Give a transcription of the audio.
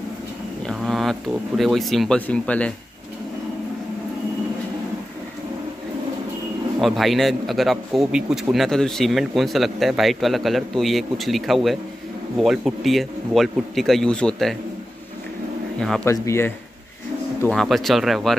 यहाँ तो पूरे वही सिंपल सिंपल है। और भाई ने अगर आपको भी कुछ पूछना था तो सीमेंट कौन सा लगता है, वाइट वाला कलर, तो ये कुछ लिखा हुआ है, वॉल पुट्टी है, वॉल पुट्टी का यूज़ होता है। यहाँ पर भी है, तो वहाँ पर चल रहा है वर्क।